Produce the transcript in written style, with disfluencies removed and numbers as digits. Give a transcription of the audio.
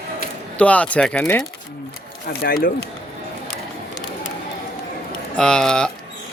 তো আছে এখানে। আর ডায়লগ।